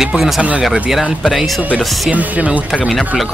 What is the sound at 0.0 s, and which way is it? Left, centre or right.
Speech, centre.